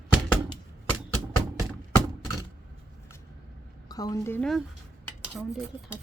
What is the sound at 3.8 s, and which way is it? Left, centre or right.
Speech, centre.